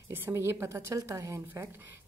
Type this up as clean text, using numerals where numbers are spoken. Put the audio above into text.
इससे हमें ये पता चलता है इनफैक्ट।